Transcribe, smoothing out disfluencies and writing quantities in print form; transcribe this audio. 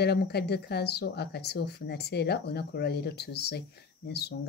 Ddala mu kadde kaazo akatuufu nate era olunaku olwaleero tuzze n'ensonga.